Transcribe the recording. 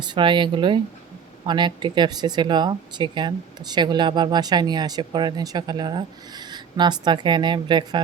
Fry এগুলোই। অনেকটি KFC ছিল চিকেন, তো সেগুলো আবার বাসায় নিয়ে আসে। পরের দিন সকালে ওরা নাস্তা খেয়ে নেয়, ব্রেকফাস্ট।